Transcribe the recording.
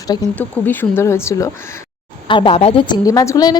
কিন্তু খুবই সুন্দর হয়েছিল। আর বাবা যে চিংড়ি মাছগুলো এনে